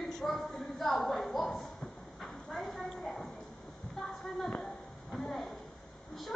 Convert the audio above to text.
For us to lose our way, what? Where are you trying to get to? That's my mother, on the lake. I'm sure.